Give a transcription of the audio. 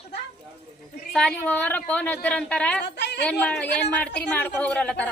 ಸಾಲಿ ಹೋಗಾರ ಫೋನ್ ಹಚ್ಚಿರಂತಾರ, ಏನ್ ಮಾಡ್ತೀರಿ ಮಾಡ್ಕೊ ಹೋಗ್ರಲ್ಲತ್ತಾರ.